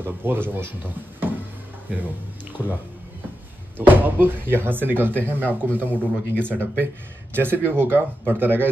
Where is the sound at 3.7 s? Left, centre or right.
Right.